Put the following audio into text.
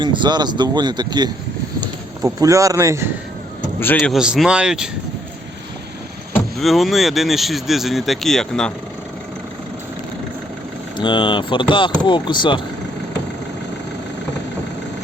Він зараз доволі таки популярний, вже його знають. Двигуни 1,6 дизельні такі, як на Фордах, Фокусах.